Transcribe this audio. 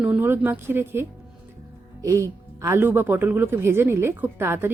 নুন হলুদ মাখিয়ে রেখে এই আলু বা পটলগুলোকে ভেজে নিলে খুব তাড়াতাড়ি।